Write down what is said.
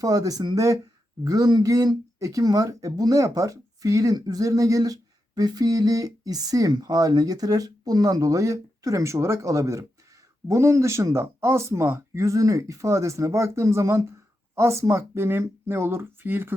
İfadesinde gın gin ekim var. Bu ne yapar? Fiilin üzerine gelir ve fiili isim haline getirir. Bundan dolayı türemiş olarak alabilirim. Bunun dışında asma yüzünü ifadesine baktığım zaman asmak benim ne olur? Fiil.